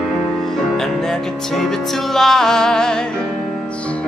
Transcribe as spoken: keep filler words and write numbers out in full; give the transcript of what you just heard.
And negativity lies.